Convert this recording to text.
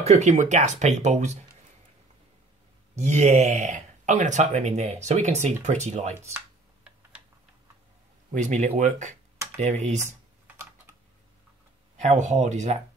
Cooking with gas, peoples. Yeah. I'm going to tuck them in there so we can see the pretty lights. Where's my little work? There it is. How hard is that?